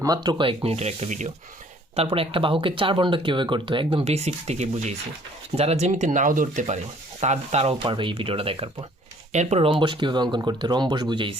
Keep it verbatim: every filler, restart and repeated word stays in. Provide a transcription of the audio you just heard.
মাত্র কয়েক মিনিটের একটা ভিডিও। তারপর একটা বাহুকে চার বন্ড কীভাবে করতে হয় একদম বেসিক থেকে বুঝিয়েছি। যারা জ্যামিতি নাও ধরতে পারে তার তারাও পারবে এই ভিডিওটা দেখার পর। এরপর রম্বস কীভাবে অঙ্কন করতে, রম্বস বুঝাইছি।